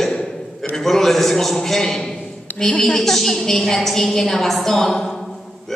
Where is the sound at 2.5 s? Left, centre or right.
Centre.